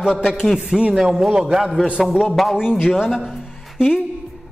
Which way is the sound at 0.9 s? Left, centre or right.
Centre.